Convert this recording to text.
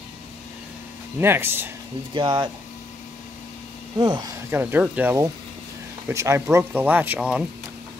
Next, we've got, I got a Dirt Devil, which I broke the latch on.